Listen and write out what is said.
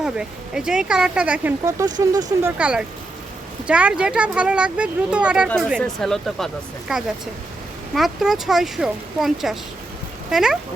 হবে। এই যে এই কালারটা দেখেন, কত সুন্দর সুন্দর কালার। যার যেটা ভালো লাগবে দ্রুত অর্ডার করবেন। সেলোতে কাজ আছে। কাজ আছে। মাত্র 650, তাই না?